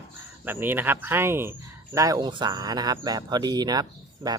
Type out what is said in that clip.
แบบนี้นะครับให้ได้องศานะครับ แบบพอดีนะครับแบบ